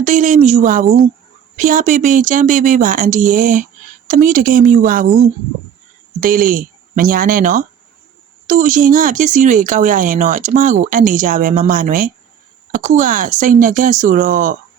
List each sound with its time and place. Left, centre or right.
0.0 s speech: right
6.2 s speech: right